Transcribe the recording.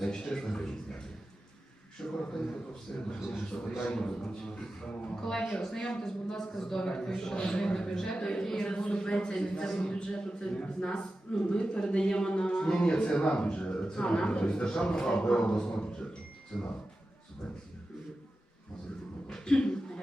400 гривень зняти. Що коротенько, то все, можливо, запитання будуть. Колеги, ознайомтесь, будь ласка, з довідкою щодо змін до бюджету, які Це будуть субвенція місцевого бюджету, це з нас. Ну, ми передаємо на Ні, це нам бюджет, це нам А, нам? з державного або обласного бюджету. Це нам субвенція. На заробітну плату.